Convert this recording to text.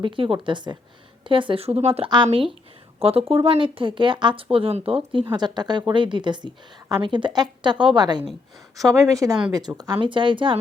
বিক্রি করতেছে, ঠিক আছে। শুধুমাত্র আমি গত কুরবানির থেকে আজ পর্যন্ত 3000 টাকায় করেই দিতেছি, আমি কিন্তু এক টাকাও বাড়াই নাই। সবাই বেশি দামে বেচুক, আমি চাই যে আমি।